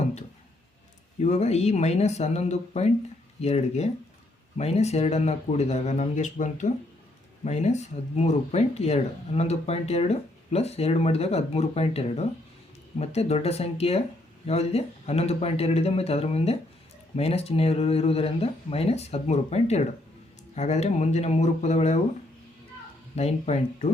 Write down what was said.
ಬಂತು. ಇವಾಗ ಈ -11.2ಗೆ -2ನ್ನು ಕೂಡಿದಾಗ ನಮಗೆ ಎಷ್ಟು ಬಂತು? -13.2. 11.2 ಪ್ಲಸ್ 2 ಮಾಡಿದಾಗ 13.2. ಮತ್ತು ದೊಡ್ಡ ಸಂಖ್ಯೆಯ ಯಾವುದಿದೆ? 11.2 ಇದೆ. ಮತ್ತು ಅದರ ಮುಂದೆ ಮೈನಸ್ ಚಿಹ್ನೆ ಇರುವುದರಿಂದ -13.2. ಹಾಗಾದರೆ ಮುಂದಿನ ಮೂರು ಪದಗಳು ಯಾವುವು? 9.2.